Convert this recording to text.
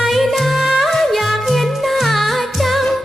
นะอยากเห็นหน้าจัง